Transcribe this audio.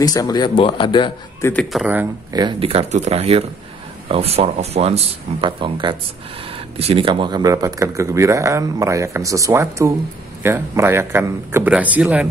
Ini saya melihat bahwa ada titik terang ya di kartu terakhir, Four of Wands, empat tongkat. Di sini kamu akan mendapatkan kegembiraan, merayakan sesuatu, ya, merayakan keberhasilan.